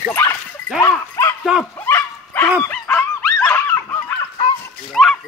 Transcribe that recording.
Stop! Stop! Stop!